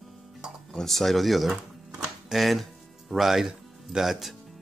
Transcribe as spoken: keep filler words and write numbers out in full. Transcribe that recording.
one side or the other, and ride that.